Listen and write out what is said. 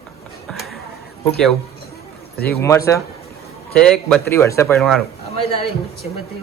શું કેવું, હજી ઉંમર છે છેક 32 વર્ષે પરણવાનું. અમારે તારે એવું જ છે, બધી.